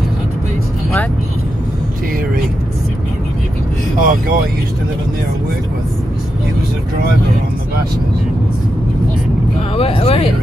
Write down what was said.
What? Terry. Oh, a guy used to live in there I worked with. He was a driver on the buses. Where?